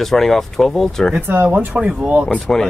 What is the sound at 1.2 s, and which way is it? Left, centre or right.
Speech, right.